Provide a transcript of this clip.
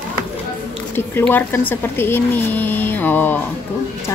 Dikeluarkan seperti ini. Oh, tuh.